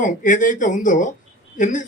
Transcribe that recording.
ఏదైతే ఉందో ఎన్ని.